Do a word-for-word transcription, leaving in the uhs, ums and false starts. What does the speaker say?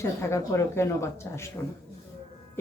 থাকার পরেও কেন বাচ্চা আসলো না?